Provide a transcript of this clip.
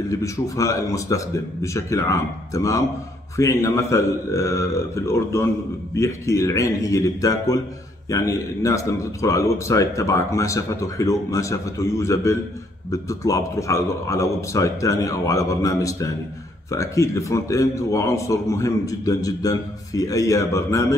اللي بيشوفها المستخدم بشكل عام، تمام. في عندنا مثل في الأردن بيحكي العين هي اللي بتاكل، يعني الناس لما تدخل على ال website تبعك ما شافته حلو، ما شافته usable، بتطلع بتروح على website ثاني أو على برنامج ثاني. فأكيد ال front end هو عنصر مهم جدا جدا في اي برنامج.